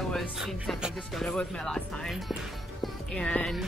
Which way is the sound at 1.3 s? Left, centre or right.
Centre.